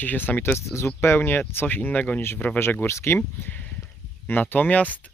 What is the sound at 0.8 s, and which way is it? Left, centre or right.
Speech, left.